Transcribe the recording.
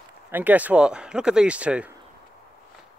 And guess what? Look at these two.